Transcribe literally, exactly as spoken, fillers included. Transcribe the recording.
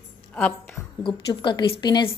आप गुपचुप का क्रिस्पीनेस।